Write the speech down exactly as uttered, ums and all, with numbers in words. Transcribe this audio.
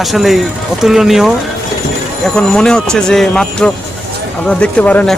আসলেই অতুলনীয়। এখন মনে হচ্ছে যে মাত্র আপনারা দেখতে পারেন।